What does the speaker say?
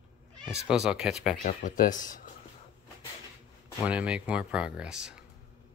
I suppose I'll catch back up with this when I make more progress.